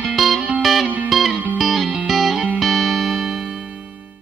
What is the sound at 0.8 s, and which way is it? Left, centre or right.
Music, right.